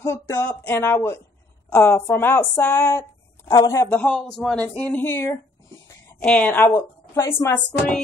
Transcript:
Hooked up, and I would, from outside, I would have the hose running in here, and I would place my screen.